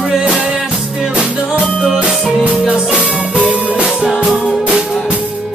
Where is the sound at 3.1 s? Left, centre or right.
Right.